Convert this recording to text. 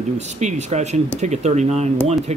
Do speedy scratching, ticket 39, one ticket.